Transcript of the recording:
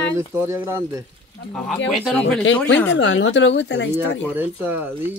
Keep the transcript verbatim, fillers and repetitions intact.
Una historia grande. Ajá, cuéntanos la historia. Cuéntalo, a nosotros nos gusta la Tenía historia. cuarenta días.